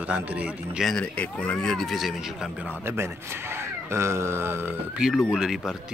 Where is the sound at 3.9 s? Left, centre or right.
Right.